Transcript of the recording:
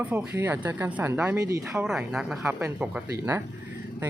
4K อาจจะกันสั่นได้ไม่ดีเท่าไหร่นักนะครับ เป็นปกตินะ ใน